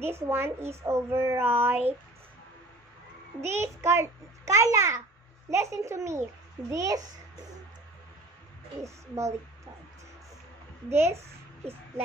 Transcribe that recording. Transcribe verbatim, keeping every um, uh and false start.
This one is overright. This, Car- Carla, listen to me. This is baliktad. This is.